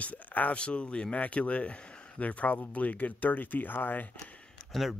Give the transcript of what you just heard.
It's absolutely immaculate. They're probably a good 30 feet high, and they're